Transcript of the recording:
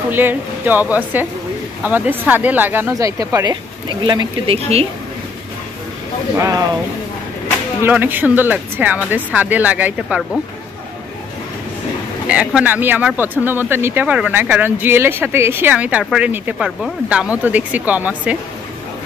ফুলের টব আছে, আমাদের ছাদে লাগানো যাইতে পারে। এগুলো আমি একটু দেখি। ওয়াও, এগুলো অনেক সুন্দর লাগছে, আমাদের ছাদে লাগাইতে পারবো। এখন আমি আমার পছন্দ মতো নিতে পারবো না, কারণ জুয়েলের সাথে এসে আমি তারপরে নিতে পারবো। দামও তো দেখছি কম আছে।